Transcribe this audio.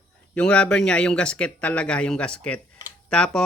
Yung rubber niya, yung gasket talaga, yung gasket. Tapos,